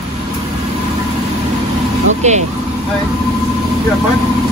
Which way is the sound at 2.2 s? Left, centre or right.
Right.